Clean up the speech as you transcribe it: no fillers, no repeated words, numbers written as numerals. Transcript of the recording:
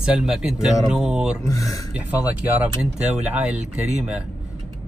سلمك انت. يا رب. النور يحفظك يا رب انت والعائلة الكريمة.